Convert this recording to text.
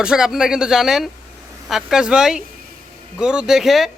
দর্শক আপনারা কিন্তু জানেন আকাশ ভাই গরু দেখে।